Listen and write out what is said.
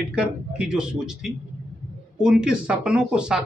की जो सोच थी, उनके सपनों को।